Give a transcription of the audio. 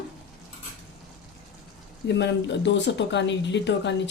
ఇది మనం దోశతో కానీ ఇడ్లీతో కానీ.